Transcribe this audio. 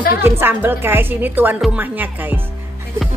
Bikin sambal guys, ini tuan rumahnya guys.